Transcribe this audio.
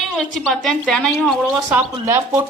வச்சு பார்த்தேன், தினையும் அவ்வளோவா சாப்பிடல.